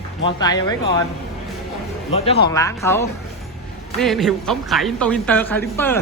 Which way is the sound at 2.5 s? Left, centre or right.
Centre.